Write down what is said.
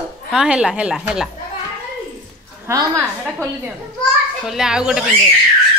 ହଁ, ହେଲା ହେଲା ହେଲା। ହଁ ମା, ସେଟା ଖୋଲି ଦିଅନ୍ତୁ, ଖୋଲିଲେ ଆଉ ଗୋଟେ ପିନ୍ଧେଇବା।